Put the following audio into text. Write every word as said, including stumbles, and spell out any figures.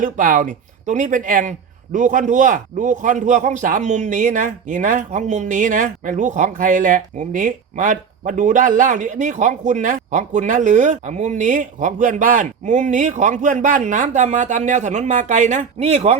หรือเปล่านี่ ตรงนี้เป็นแอ่งดู contour ดู contour ของสามมุมนี้นะ นี่นะ ของมุมนี้นะ ไม่รู้ของใครแหละ มุมนี้มามาดูด้านล่างนี่อันนี้ของคุณนะ ของคุณนะหรืออ่ะมุมนี้ของเพื่อนบ้าน มุมนี้ของเพื่อนบ้านน้ำตามมาตามแนวถนนมาไกลนะ นี่ของ